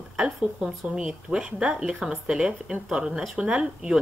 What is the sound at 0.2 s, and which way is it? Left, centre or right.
Speech, centre.